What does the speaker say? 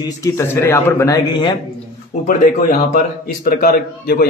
इसकी तस्वीरें यहाँ पर बनाई गई हैं। ऊपर देखो यहाँ पर इस प्रकार देखो।